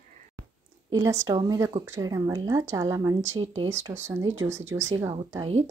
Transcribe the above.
ఇలా స్టవ్ మీద కుక్ చేయడం వల్ల చాలా మంచి టేస్ట్ వస్తుంది, జ్యూసీ జ్యూసీగా అవుతాయి.